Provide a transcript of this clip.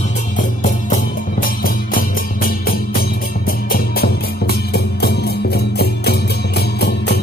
(no speech)